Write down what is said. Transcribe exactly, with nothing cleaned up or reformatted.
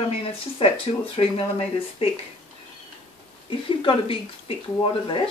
I mean, it's just that two or three millimeters thick. If you've got a big thick wad of it,